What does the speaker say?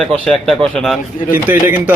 কষে একটা কষে না, কিন্তু এটা কিন্তু।